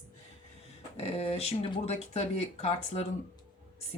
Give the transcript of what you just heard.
Şimdi buradaki tabii kartların